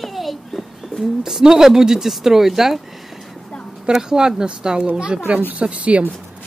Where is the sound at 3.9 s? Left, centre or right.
Centre.